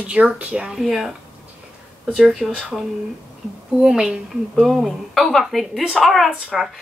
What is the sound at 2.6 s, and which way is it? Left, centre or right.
A woman's voice, centre.